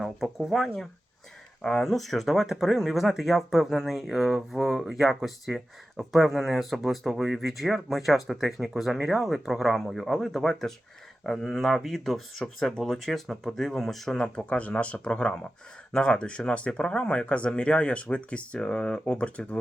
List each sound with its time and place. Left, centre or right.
0.0 s speech: centre; by 19.5 s left